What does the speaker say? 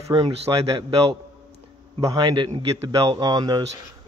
Room to slide that belt behind it and get the belt on those.